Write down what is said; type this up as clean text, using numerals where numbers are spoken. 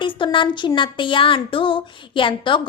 ఇస్తున్నాను చిన్నత్తయ్య అంటూ ఎంతో.